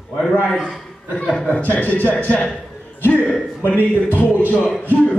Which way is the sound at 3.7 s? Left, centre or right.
Left.